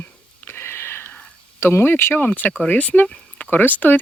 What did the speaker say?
Тому, якщо вам це корисно, користуйтесь.